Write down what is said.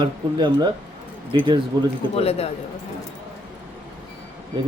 Mark করলে আমরা details বলে দিতে পারবো। বলে দেওয়া যাবে, হ্যাঁ।